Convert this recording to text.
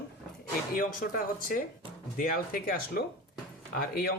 এই অংশটা হচ্ছে দেয়াল থেকে আসলো, আর এই।